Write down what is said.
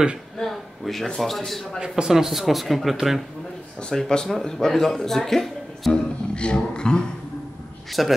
Hoje? Não. Hoje é costas. Deixa eu passar nossas costas aqui um pré-treino. Passa aí, passa na abdômen. O quê? Isso é pré.